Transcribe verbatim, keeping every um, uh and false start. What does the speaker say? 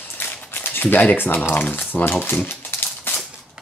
Ich will die Eidechsen alle haben, das ist so mein Hauptding.